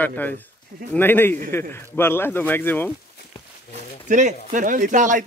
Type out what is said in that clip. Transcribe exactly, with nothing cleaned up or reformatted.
अठ्ठावीस. नाही नाही, भरलाय तो मॅक्झिमम. चले चल, इथं आला.